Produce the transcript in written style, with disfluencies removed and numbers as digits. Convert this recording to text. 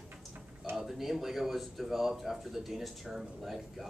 The name Lego was developed after the Danish term leg.